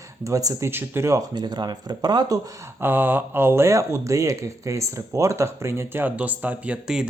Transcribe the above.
24 мг препарату, але у деяких case-report ах прийняття до 150